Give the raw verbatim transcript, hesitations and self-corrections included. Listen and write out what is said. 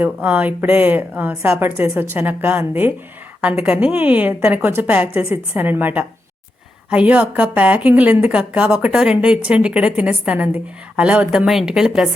ఇప్పుడే సాపాటు చేసి వచ్చానక్క అంది. అందుకని తనకు కొంచెం ప్యాక్ చేసి ఇచ్చానమాట. అయ్యో అక్క, ప్యాకింగ్లు ఎందుకు అక్క, ఒకటో రెండో ఇచ్చేయండి, ఇక్కడే తినేస్తానంది. అలా వద్దమ్మా, ఇంటికెళ్ళి.